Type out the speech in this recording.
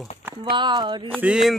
Wow, really. Scene.